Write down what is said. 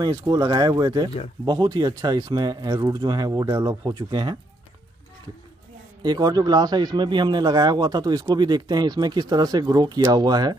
इसको लगाए हुए थे, बहुत ही अच्छा इसमें रूट जो है वो डेवलप हो चुके हैं। एक और जो ग्लास है इसमें भी हमने लगाया हुआ था, तो इसको भी देखते हैं इसमें किस तरह से ग्रो किया हुआ है।